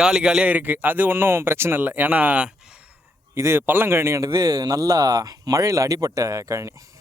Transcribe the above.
காலி காலியாக இருக்குது. அது ஒன்றும் பிரச்சனை இல்லை. ஏன்னா இது பள்ளங்கழனின்றது நல்லா மழையில் அடிப்பட்ட கழனி.